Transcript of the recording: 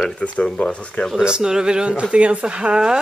En liten stund bara så ska jag Och då snurrar vi runt lite grann så här.